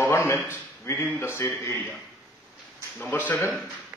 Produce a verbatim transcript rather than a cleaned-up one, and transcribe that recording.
Government within the said area. Number seven.